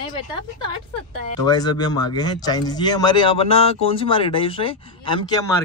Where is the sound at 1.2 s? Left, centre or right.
Centre.